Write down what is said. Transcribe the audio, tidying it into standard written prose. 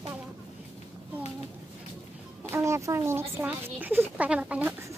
Ayan. I only have 4 minutes left para mapano.